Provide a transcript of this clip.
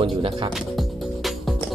อยู่นะครับ